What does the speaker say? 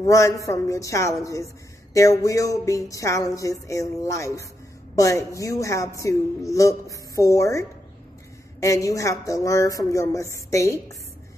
Run from your challenges. There will be challenges in life, but you have to look forward and you have to learn from your mistakes.